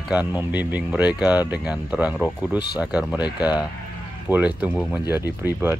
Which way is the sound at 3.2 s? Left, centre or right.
Centre.